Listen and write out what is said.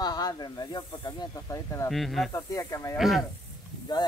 Más hambre me dio porque a mí tostadita la primera tortilla que me llevaron. Yo